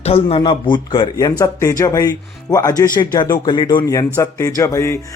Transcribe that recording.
विठ्ठल नाना बुतकर यांचा तेजाभाई व अजय शेठ जाधव कलेढोण यांचा तेजाभाई.